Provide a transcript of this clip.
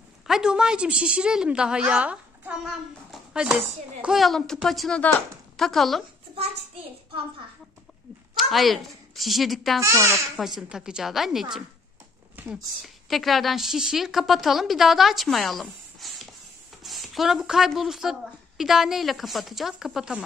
Hadi Umay'cığım şişirelim daha ya. Tamam. Hadi Şişirelim. Koyalım, tıpaçını da takalım. Tıpaç değil, pampa. Hayır, şişirdikten sonra tıpaçını takacağız anneciğim. Hı. Tekrardan şişir, kapatalım, bir daha da açmayalım. Sonra bu kaybolursa bir daha neyle kapatacağız? Kapatamayız.